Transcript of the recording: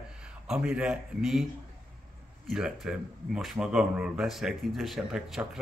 Amire mi, illetve most magamról beszélek, idősebbek csak.